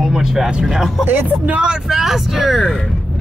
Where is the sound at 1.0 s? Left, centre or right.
Right.